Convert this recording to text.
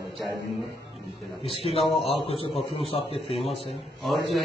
4 दिन में बिल्कुल। इसके अलावा और कुछ परफ्यूम्स आपके फेमस हैं? और जो।